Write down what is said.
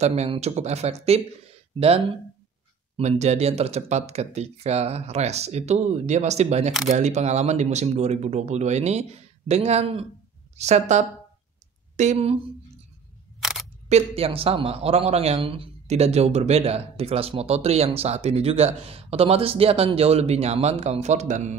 time yang cukup efektif dan menjadi yang tercepat ketika race. Itu dia pasti banyak gali pengalaman di musim 2022 ini dengan setup tim pit yang sama, orang-orang yang tidak jauh berbeda di kelas Moto3 yang saat ini juga, otomatis dia akan jauh lebih nyaman, comfort, dan